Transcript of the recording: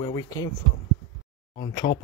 Where we came from. On top.